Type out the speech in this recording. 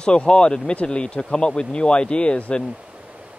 Also hard, admittedly, to come up with new ideas and